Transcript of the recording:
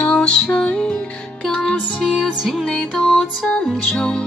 水，今宵請你多珍重。